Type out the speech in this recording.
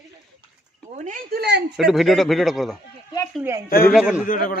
একটু ভিডিওটা করে দাও। কে তুলে আনছে? ভিডিওটা কর না।